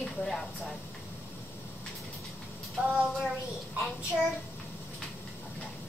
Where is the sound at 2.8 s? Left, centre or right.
Right.